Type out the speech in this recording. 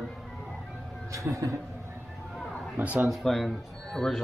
My son's playing original.